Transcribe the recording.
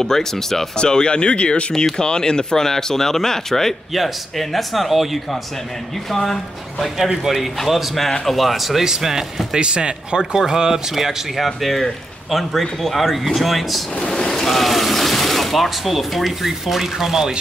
We'll break some stuff. So we got new gears from Yukon in the front axle now to match, right? Yes, and that's not all Yukon sent, man. Yukon, like everybody, loves Matt a lot. So they sent hardcore hubs. We actually have their unbreakable outer U-joints, a box full of 4340 chromoly.